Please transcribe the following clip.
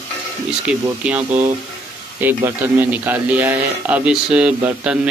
इसकी बोटियाँ को एक बर्तन में निकाल लिया है। अब इस बर्तन में।